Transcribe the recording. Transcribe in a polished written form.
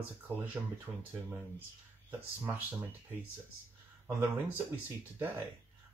Was a collision between two moons that smashed them into pieces. And the rings that we see today